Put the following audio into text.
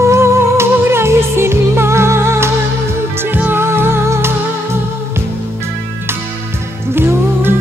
Pura y sin mancha.